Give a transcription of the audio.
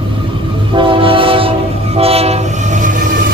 (no speech)